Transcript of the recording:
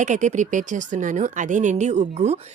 అయితే ప్రిపేర్ చేస్తున్నాను. అదేనండి ఉగ్గు.